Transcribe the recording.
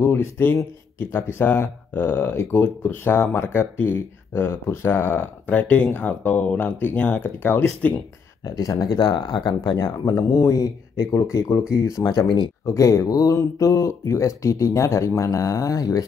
Listing, kita bisa ikut bursa market di bursa trading atau nantinya ketika listing. Nah, di sana kita akan banyak menemui ekologi-ekologi semacam ini. Oke, untuk USDT-nya dari mana?